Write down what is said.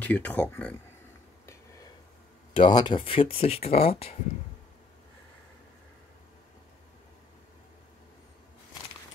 Hier trocknen. Da hat er 40 Grad.